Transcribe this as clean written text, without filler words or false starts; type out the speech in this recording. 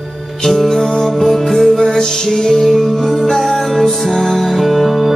昨日僕は死んだのさ。